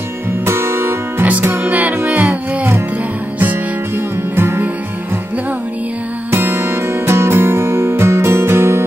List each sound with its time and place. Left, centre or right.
0.5 s music: right
1.4 s music: right
1.7 s music: right
4.4 s music: right
6.3 s music: right